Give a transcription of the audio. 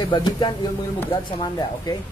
Bagikan ilmu-ilmu gratis sama Anda, oke?